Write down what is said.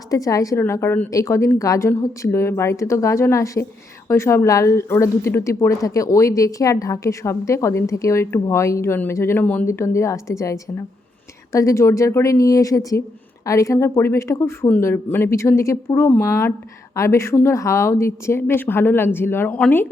আসতে চাইছিল না, কারণ এই কদিন গাজন হচ্ছিলো, এবার বাড়িতে তো গাজন আসে, ওই সব লাল ওরা ধুতি টুতি পরে থাকে, ওই দেখে আর ঢাকের শব্দে কদিন থেকে ওর একটু ভয় জন্মেছে, ওই জন্য মন্দির টন্দিরে আসতে চাইছে না। তো আজকে জোর জার করে নিয়ে এসেছি। আর এখানকার পরিবেশটা খুব সুন্দর, মানে পিছন দিকে পুরো মাঠ আর বেশ সুন্দর হাওয়াও দিচ্ছে, বেশ ভালো লাগছিল। আর অনেক।